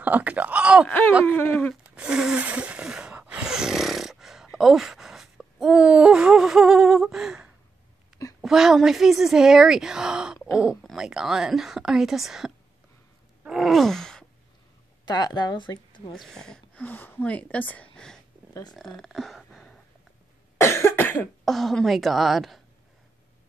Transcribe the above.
Fuck. Oh, fuck. Oh. Ooh. Wow, my face is hairy. Oh my god. All right, that's. That was like the most part. Wait, that's. That's not. Oh my god.